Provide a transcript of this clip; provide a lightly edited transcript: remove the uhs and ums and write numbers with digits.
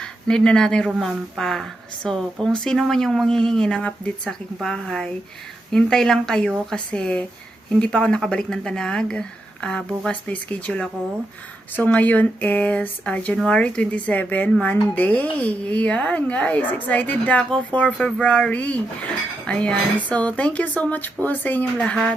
Need na natin rumampa. So, kung sino man yung manghihingi ng update sa aking bahay, hintay lang kayo kasi hindi pa ako nakabalik ng Tanag. Bukas may schedule ako. So, ngayon is January 27, Monday. Ayan, guys. Excited na ako for February. Ayan. So, thank you so much po sa inyong lahat.